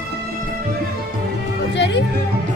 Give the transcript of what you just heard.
Jerry?